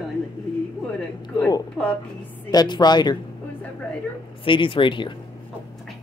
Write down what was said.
Silently. What a good puppy, Sadie. That's Ryder. Oh, is that Ryder? Sadie's right here. Oh, sorry.